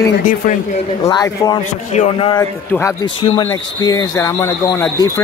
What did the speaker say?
In different life forms here on Earth to have this human experience that I'm gonna go on a different.